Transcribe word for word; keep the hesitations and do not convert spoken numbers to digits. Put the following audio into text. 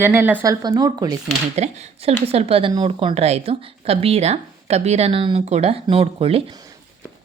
ಇದನ್ನೆಲ್ಲ ಸ್ವಲ್ಪ ನೋಡ್ಕೊಳ್ಳಿ ಸ್ನೇಹಿತರೆ, ಸ್ವಲ್ಪ ಸ್ವಲ್ಪ ಅದನ್ನು ನೋಡಿಕೊಂಡ್ರೆ ಆಯಿತು. ಕಬೀರ ಕಬೀರನನ್ನು ಕೂಡ ನೋಡ್ಕೊಳ್ಳಿ.